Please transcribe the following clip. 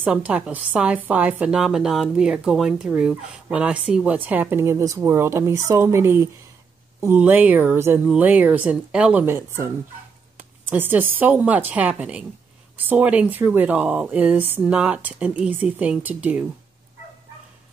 Some type of sci-fi phenomenon we are going through when I see what's happening in this world. I mean, so many layers and layers and elements, and it's just so much happening. Sorting through it all is not an easy thing to do.